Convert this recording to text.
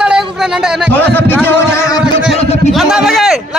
थोड़ा सा पीछे हो जाए आप लोग, थोड़ा सा पीछे।